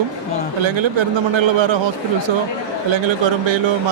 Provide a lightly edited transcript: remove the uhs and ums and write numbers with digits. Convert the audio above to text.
അല്ലെങ്കിൽ പെരിന്തൽമണ്ണയിലുള്ള വേറെ ഹോസ്പിറ്റൽസോ അല്ലെങ്കിൽ കൊരമ്പയിലോ.